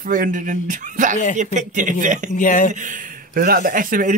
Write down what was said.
300 and... That's you picked it, is it? Yeah. Is that the estimated